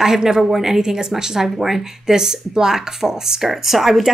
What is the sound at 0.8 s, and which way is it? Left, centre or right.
A woman's voice, right.